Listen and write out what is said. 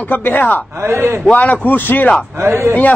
Ka bixiha waana kuu shiila.